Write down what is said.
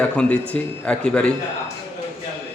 এখন দিচ্ছি একেবারেই।